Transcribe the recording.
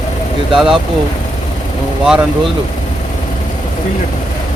ఇది దాదాపు వారం రోజులు.